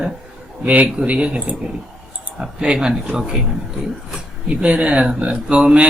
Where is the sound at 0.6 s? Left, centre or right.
Right.